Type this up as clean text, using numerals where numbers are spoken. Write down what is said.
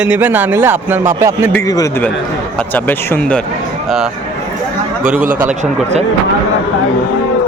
নেবে, না নিলে আপনার মাপে আপনি বিক্রি করে দিবেন। আচ্ছা, বেশ সুন্দর গরুগুলো কালেকশন করছে।